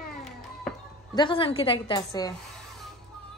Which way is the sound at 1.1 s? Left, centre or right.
Centre.